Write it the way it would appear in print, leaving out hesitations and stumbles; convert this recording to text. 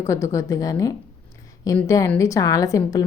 కొద్ది కొద్దిగానే. ఇంతే అండి, చాలా సింపుల్.